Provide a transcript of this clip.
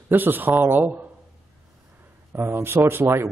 This is hollow, so it's lightweight.